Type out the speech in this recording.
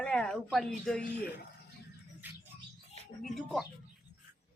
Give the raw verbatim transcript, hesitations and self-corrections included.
ઉપર લીધો ઈ. બીજું કોણ?